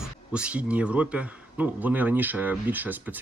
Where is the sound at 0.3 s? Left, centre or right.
Centre.